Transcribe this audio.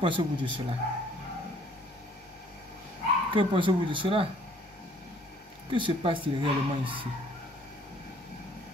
Pensez-vous de cela? Que pensez-vous de cela? Que se passe-t-il réellement ici?